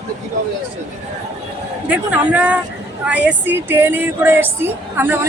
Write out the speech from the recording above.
দেখুন, আমরা এসছি ট্রেনে করে এসছি। আমরা অনেক।